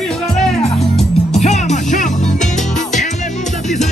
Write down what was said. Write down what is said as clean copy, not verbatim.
Galera! Chama, chama! É alemão da.